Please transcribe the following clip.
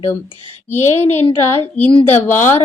ஏனென்றால் இந்த வாரம்.